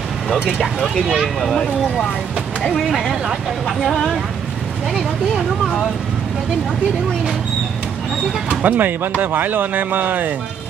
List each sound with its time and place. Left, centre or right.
0.6 s speech: centre
1.2 s speech: centre
2.6 s speech: centre
8.6 s speech: right